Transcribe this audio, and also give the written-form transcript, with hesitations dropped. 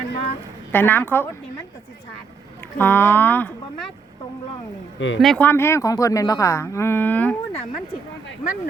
แต่น้ำเขา นี่มันก็สิชาด อ๋อ มันสิบ่มาตรงร่องนี่ ในความแห้งของเพิ่นแม่นบ่ค่ะ อืม อู้น่ะมันสิมัน